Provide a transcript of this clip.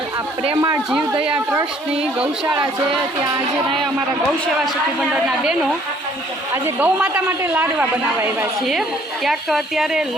આ પ્રેમા જીવદયા ટ્રસ્ટની ગૌશાળા છે, ત્યાં આજે અમારા ગૌ સેવા સખી મંડળના બહેનો આજે ગૌ માતા માટે લાડવા બનાવવા આવ્યા છીએ. ક્યાંક અત્યારે.